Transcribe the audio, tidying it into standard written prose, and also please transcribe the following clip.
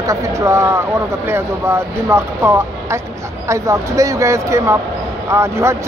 Cathedral, one of the players of Dimac Power. Isaac, today you guys came up and you had